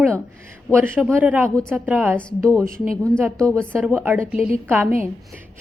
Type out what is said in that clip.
वर्षभर राहूचा त्रास, दोष निघून जातो व सर्व अडकलेली कामे.